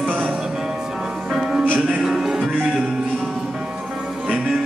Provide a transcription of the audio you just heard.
Pas, je n'ai plus de vie. Et même